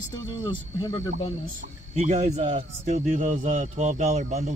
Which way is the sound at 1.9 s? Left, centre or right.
Right.